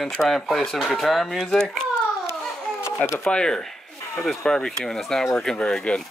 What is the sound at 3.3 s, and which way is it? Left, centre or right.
Speech, centre.